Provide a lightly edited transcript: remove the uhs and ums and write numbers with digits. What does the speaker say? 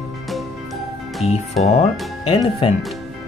E for elephant.